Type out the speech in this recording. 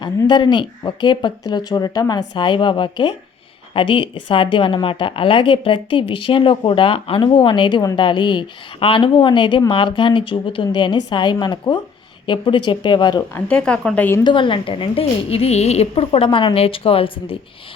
అందరినీ ఒకే భక్తిలో చూడటం మన సాయిబాబాకే అది సాధ్యం అన్నమాట. అలాగే ప్రతి విషయంలో కూడా అనుభవం అనేది ఉండాలి. ఆ అనుభవం అనేది మార్గాన్ని చూపుతుంది అని సాయి మనకు ఎప్పుడు చెప్పేవారు. అంతేకాకుండా ఎందువల్ల అంటేనండి, ఇది ఎప్పుడు కూడా మనం నేర్చుకోవాల్సింది.